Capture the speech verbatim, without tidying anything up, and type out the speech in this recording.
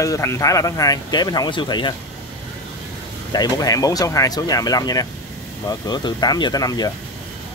Thành Thái ba tháng hai, kế bên hông cái siêu thị ha. Chạy một cái hẻm bốn sáu hai số nhà mười lăm nha nè. Mở cửa từ tám giờ tới năm giờ.